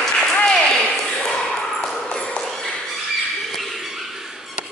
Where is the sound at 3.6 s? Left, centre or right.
Centre.